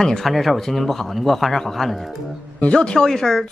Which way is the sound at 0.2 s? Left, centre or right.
Centre.